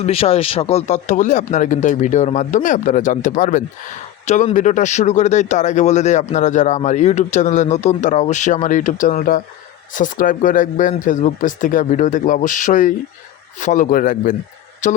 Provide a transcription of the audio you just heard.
বিষয়ে সকল তথ্য বলে আপনারা কিন্তু এই ভিডিওর মাধ্যমে আপনারা জানতে পারবেন। চলুন ভিডিওটা শুরু করে দেয়। তার আগে বলে দেয়, আপনারা যারা আমার ইউটিউব চ্যানেলে নতুন তারা অবশ্যই আমার ইউটিউব চ্যানেলটা সাবস্ক্রাইব করে রাখবেন। ফেসবুক পেজ থেকে ভিডিও দেখলে অবশ্যই ফলো করে রাখবেন। চলুন।